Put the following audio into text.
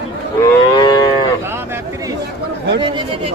দাম 31।